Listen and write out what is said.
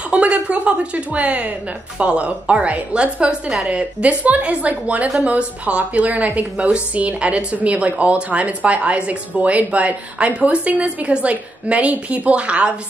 Oh my god, profile picture twin. Follow. All right, let's post an edit. This one is like one of the most popular and I think most seen edits of me of like all time. It's by Isaac's Void, but I'm posting this because like many people have